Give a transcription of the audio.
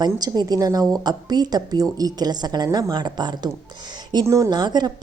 ಪಂಚಮಿ ದಿನ ನಾವು ಅಪ್ಪಿ ತಪ್ಪಿಯೂ ಈ ಕೆಲಸಗಳನ್ನು ಮಾಡಬಾರ್ದು. ಇನ್ನು ನಾಗರ.